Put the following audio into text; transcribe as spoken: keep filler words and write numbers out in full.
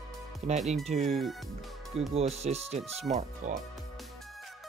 Connecting to Google Assistant Smart Clock.